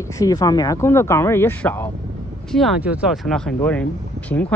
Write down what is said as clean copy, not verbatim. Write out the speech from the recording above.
是一方面，工作岗位也少，这样就造成了很多人贫困。